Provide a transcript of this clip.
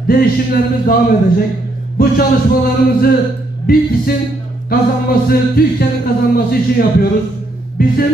Değişimlerimiz devam edecek. Bu çalışmalarımızı Bitlis'in kazanması, Türkiye'nin kazanması için yapıyoruz. Bizim